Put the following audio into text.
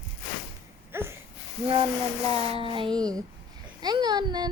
งอนอะไร ไอ้งอนอะ